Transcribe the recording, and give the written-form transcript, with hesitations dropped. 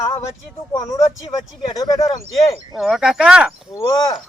હા, વચ્ચે તું કોનુડો જ છી, વચ્ચે બેઠો બેઠો રમજે. ઓ કાકા. ઓવે.